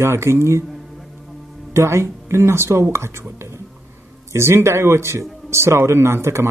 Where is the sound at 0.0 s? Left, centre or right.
Right.